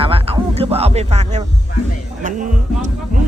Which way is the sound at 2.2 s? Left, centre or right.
Right.